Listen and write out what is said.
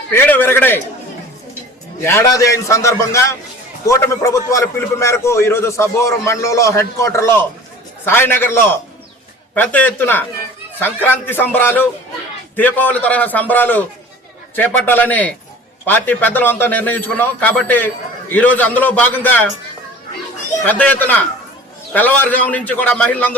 పీడ విరగడై ఏడాది అయిన సందర్భంగా కూటమి ప్రభుత్వాల పిలుపు మేరకు ఈరోజు సబ్బవరం మండలంలో హెడ్ క్వార్టర్లో సాయినగర్లో పెద్ద ఎత్తున సంక్రాంతి సంబరాలు, దీపావళి తరహా సంబరాలు చేపట్టాలని పార్టీ పెద్దలు అంతా నిర్ణయించుకున్నాం. కాబట్టి ఈరోజు అందులో భాగంగా పెద్ద ఎత్తున తెల్లవారుజాము నుంచి కూడా మహిళలందరూ.